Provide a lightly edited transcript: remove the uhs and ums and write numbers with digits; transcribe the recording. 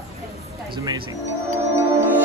It's amazing.